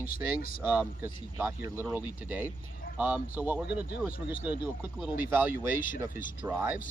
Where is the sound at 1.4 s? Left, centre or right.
Centre.